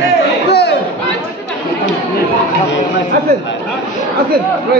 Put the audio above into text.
Asen, Asen.